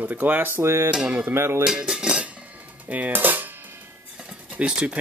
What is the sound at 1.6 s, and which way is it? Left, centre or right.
Speech, centre.